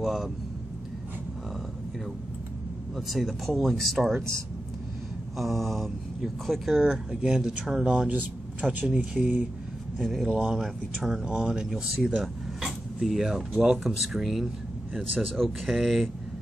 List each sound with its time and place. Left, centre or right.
0.0 s speech: centre
3.1 s speech: centre
5.4 s speech: centre
6.9 s speech: centre
8.1 s speech: right
9.9 s speech: centre
10.3 s speech: centre
12.2 s a sound: centre
13.8 s speech: centre